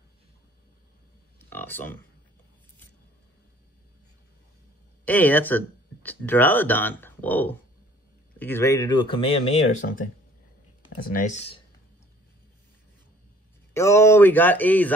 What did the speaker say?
Awesome. Hey, that's a Duraludon. Whoa. I think he's ready to do a Kamehameha or something. That's nice. Oh, we got a